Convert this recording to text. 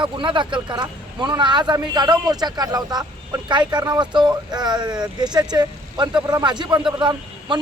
गुन्हा दाखल करा. म्हणून आज आम्ही गाढव मोर्चा काढला होता, पण काही कारणास्तव देशाचे पंतप्रधान, माजी पंतप्रधान.